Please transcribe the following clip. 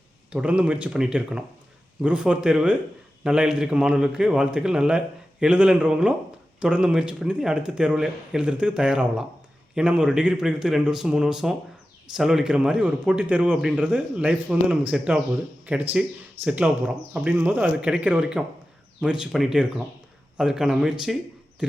தொடர்ந்து முயற்சி பண்ணிகிட்டே இருக்கணும். குரூப் 4 தேர்வு நல்லா எழுதியிருக்க மாணவர்களுக்கு வாழ்த்துக்கள். நல்லா எழுதலைன்றவங்களும் தொடர்ந்து முயற்சி பண்ணி அடுத்த தேர்வில் எழுதுறதுக்கு தயாராகலாம். ஏன்னா நம்ம ஒரு டிகிரி படிக்கிறதுக்கு 2 வருஷம் 3 வருஷம் செலவழிக்கிற மாதிரி ஒரு போட்டித் தேர்வு அப்படின்றது லைஃப் வந்து நமக்கு செட் ஆக போகுது, கிடச்சி செட்டில் ஆக போகிறோம். அப்படின் போது அது கிடைக்கிற வரைக்கும் முயற்சி பண்ணிகிட்டே இருக்கணும். அதற்கான முயற்சி.